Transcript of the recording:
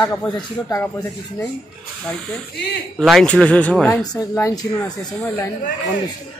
টাকা পয়সা ছিল, টাকা পয়সা কিছু নেই বাড়িতে। লাইন ছিল সেই সময়? লাইন ছিল না সে সময়, লাইন বন্ধ ছিল।